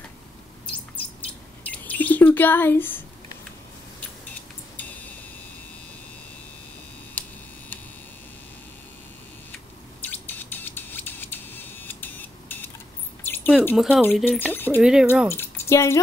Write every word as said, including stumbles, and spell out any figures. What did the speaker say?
You guys. Wait, Michael, we did it, we did it wrong. Yeah, I know.